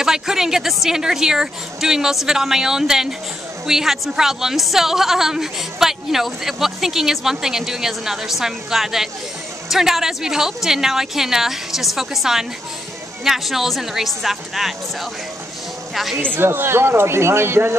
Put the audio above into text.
If I couldn't get the standard here, doing most of it on my own, then we had some problems. So, but you know, thinking is one thing and doing is another. So I'm glad that turned out as we'd hoped, and now I can just focus on nationals and the races after that. So, yeah. Are you still training in